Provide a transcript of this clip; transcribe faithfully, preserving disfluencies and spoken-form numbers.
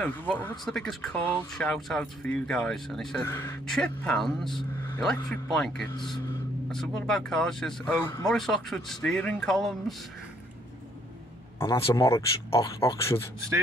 What, what's the biggest call shout out for you guys? And he said, chip pans, electric blankets. I said, what about cars? He says, oh, Morris Oxford steering columns. And that's a Morris Oxford. Steering.